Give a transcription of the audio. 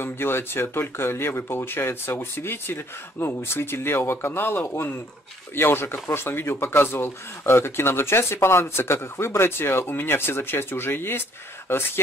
Делать только левый, получается, усилитель, ну, усилитель левого канала. Я уже, как в прошлом видео, показывал, какие нам запчасти понадобятся, как их выбрать. У меня все запчасти уже есть. Схема.